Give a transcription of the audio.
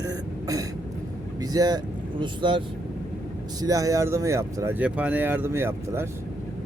Bize Ruslar silah yardımı yaptılar, cephane yardımı yaptılar.